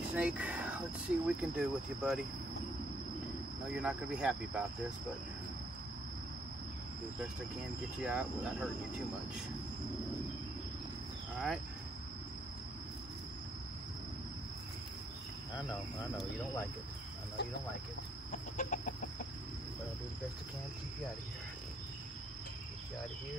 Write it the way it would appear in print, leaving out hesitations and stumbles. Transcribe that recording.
Snake, let's see what we can do with you, buddy. I know you're not going to be happy about this, but do the best I can to get you out without hurting you too much. All right. I know, you don't like it. I know you don't like it. But I'll do the best I can to keep you out of here. Get you out of here.